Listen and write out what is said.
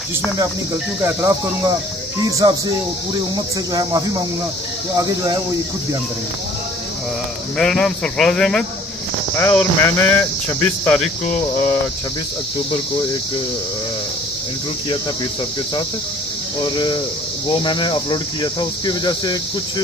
जिसमें मैं अपनी गलतियों का एतराफ़ करूँगा, पीर साहब से और पूरे उम्मत से जो है माफ़ी मांगूंगा, तो आगे जो है वो ये खुद बयान करेंगे। मेरा नाम सरफराज अहमद है और मैंने 26 तारीख को 26 अक्टूबर को एक इंटरव्यू किया था पीर साहब के साथ और वो मैंने अपलोड किया था। उसकी वजह से कुछ।